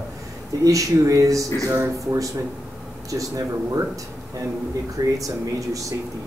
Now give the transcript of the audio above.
The issue is our enforcement just never worked, and it creates a major safety